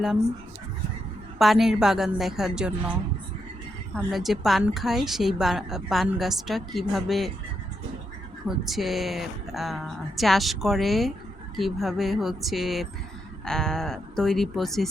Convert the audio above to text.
পানের বাগান দেখার জন্য। আমরা যে পান খাই সেই পান গাছটা কিভাবে হচ্ছে চাষ করে, কিভাবে হচ্ছে তৈরি প্রসেস।